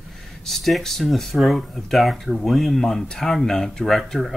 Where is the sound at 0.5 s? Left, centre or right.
Centre.